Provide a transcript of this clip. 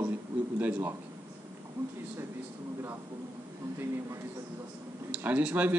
o deadlock. Como que isso é visto no grafo? Não tem nenhuma visualização? A gente vai ver.